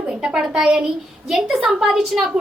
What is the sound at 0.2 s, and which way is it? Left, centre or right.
A woman's voice, centre.